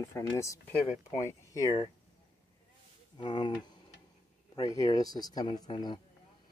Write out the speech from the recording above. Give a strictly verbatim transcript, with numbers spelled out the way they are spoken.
From this pivot point here, um, right here, this is coming from the